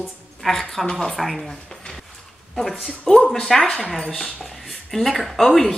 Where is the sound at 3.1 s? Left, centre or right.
Centre.